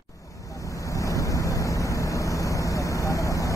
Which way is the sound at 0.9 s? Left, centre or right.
Left.